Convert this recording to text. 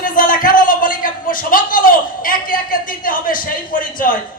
লেখা হলো বলি কাব্য সভা চলো, একে একে দিতে হবে সেই পরিচয়।